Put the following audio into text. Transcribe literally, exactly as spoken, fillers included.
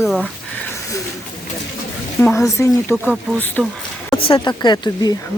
В магазині ту капусту. Оце таке тобі.